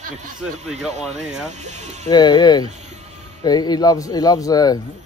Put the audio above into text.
He's certainly got one here. Yeah. He loves.